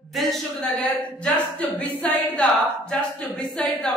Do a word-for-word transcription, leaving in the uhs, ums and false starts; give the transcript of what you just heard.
Dilsukh Nagar, just beside the just beside the.